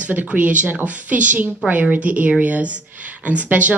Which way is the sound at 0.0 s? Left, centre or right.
Right.